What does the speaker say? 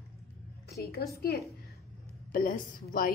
3 का square plus Y.